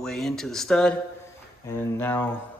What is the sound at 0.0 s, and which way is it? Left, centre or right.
Speech, centre.